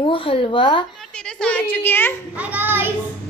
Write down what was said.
हलवा। तेरे साथ आ चुके हैं।